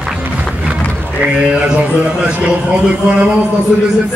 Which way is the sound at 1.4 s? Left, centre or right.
Right.